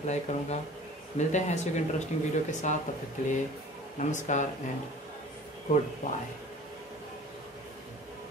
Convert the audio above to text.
Apply करूँगा। मिलते हैं ऐसे एक इंटरेस्टिंग वीडियो के साथ, तब तक के लिए नमस्कार and good bye.